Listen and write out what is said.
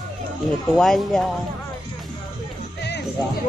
May tuwalya. Diba?